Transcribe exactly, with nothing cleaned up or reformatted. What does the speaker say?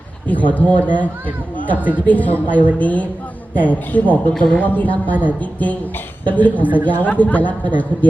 พี่ขอโทษนะ กับสิ่งที่พี่ทำไปวันนี้ แต่พี่บอกตรงๆนะว่าพี่รักปาหนันจริงๆ และพี่ขอสัญญาว่าพี่จะรักปาหนันคนเดียว